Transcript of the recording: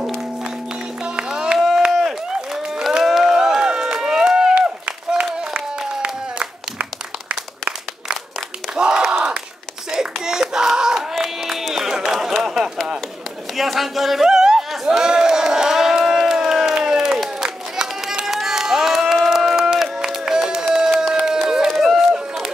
次は3回エレメントです。